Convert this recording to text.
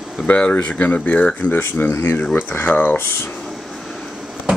The batteries are going to be air conditioned and heated with the house.